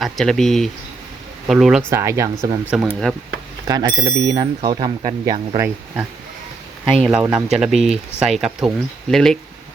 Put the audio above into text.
อัดจระบี บำรุงรักษาอย่างสม่ำเสมอครับ การอัดจระบีนั้นเขาทำกันอย่างไรอ่ะ ให้เรานำจระบีใส่กับถุงเล็ก